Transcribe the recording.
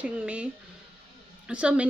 Me. So many.